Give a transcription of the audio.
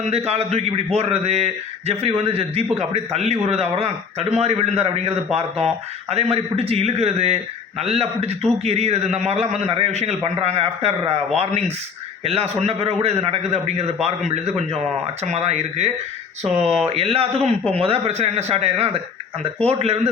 வந்து காலை தூக்கி இப்படி போடுறது, ஜெஃப்ரி வந்து தீபக் அப்படியே தள்ளி விடுறது, அவரெல்லாம் தடுமாறி விழுந்தார் அப்படிங்கிறத பார்த்தோம். அதே மாதிரி பிடிச்சி இழுக்கிறது, நல்லா பிடிச்சி தூக்கி எறிகிறது, இந்த மாதிரிலாம் வந்து நிறைய விஷயங்கள் பண்ணுறாங்க. ஆஃப்டர் வார்னிங்ஸ் எல்லாம் சொன்ன பிறகு கூட இது நடக்குது அப்படிங்கிறத பார்க்கும் பொழுது கொஞ்சம் அச்சமாக தான் இருக்குது. ஸோ எல்லாத்துக்கும் இப்போ மொதல் பிரச்சனை என்ன ஸ்டார்ட் ஆயிருக்குன்னா, அந்த கோர்ட்லேருந்து.